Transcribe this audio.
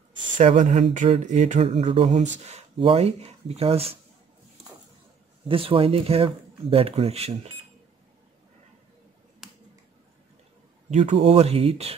700, 800 ohms. Why? Because this winding have bad connection due to overheat.